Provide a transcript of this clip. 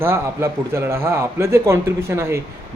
आपला पुढचा लढा हा आपलं जे कॉन्ट्रीब्युशन आहे.